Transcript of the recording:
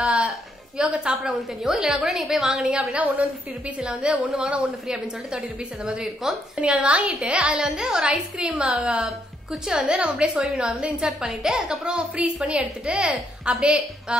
Yoghurt சாப்பிட்றவங்களுக்கு தெரியும். இல்லைனா கூட நீங்க போய் வாங்குனீங்க அப்படின்னா ஒன்று வந்து 50 ருபீஸ், இல்லை வந்து ஒன்று வாங்கினா ஒன்று ஃப்ரீ அப்படின்னு சொல்லிட்டு 30 ருபீஸ் அந்த மாதிரி இருக்கும். நீங்க அதை வாங்கிட்டு அதுல வந்து ஒரு ஐஸ்கிரீம் குச்சை வந்து நம்ம அப்படியே சொருவிடணும். அதை வந்து இன்சர்ட் பண்ணிட்டு அதுக்கப்புறம் ஃப்ரீஸ் பண்ணி எடுத்துட்டு அப்படியே.